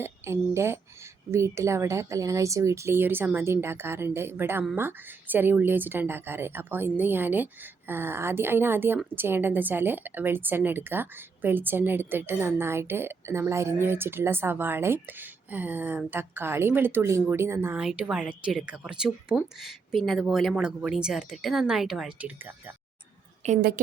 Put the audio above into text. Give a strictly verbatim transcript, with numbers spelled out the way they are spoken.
എൻ്റെ വീട്ടിലവിടെ കല്യാണം കഴിച്ച വീട്ടിൽ ഈ ഒരു ചമ്മന്തി ഉണ്ടാക്കാറുണ്ട്. ഇവിടെ അമ്മ ചെറിയ ഉള്ളി വെച്ചിട്ടാണ് ഉണ്ടാക്കാറ്. അപ്പോൾ ഇന്ന് ഞാൻ ആദ്യം അതിനാദ്യം ചെയ്യേണ്ടതെന്താ വെച്ചാൽ വെളിച്ചെണ്ണ എടുക്കുക. വെളിച്ചെണ്ണ എടുത്തിട്ട് നന്നായിട്ട് നമ്മൾ അരിഞ്ഞു വെച്ചിട്ടുള്ള സവാളയും തക്കാളിയും വെളുത്തുള്ളിയും കൂടി നന്നായിട്ട് വഴറ്റിയെടുക്കുക. കുറച്ച് ഉപ്പും പിന്നെ അതുപോലെ മുളക് പൊടിയും ചേർത്തിട്ട് നന്നായിട്ട് വഴറ്റിയെടുക്കുക. എന്തൊക്കെ.